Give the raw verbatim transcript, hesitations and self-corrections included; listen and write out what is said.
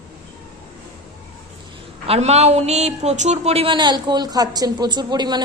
আর মা, উনি প্রচুর পরিমাণে অ্যালকোহল খাচ্ছেন, প্রচুর পরিমাণে।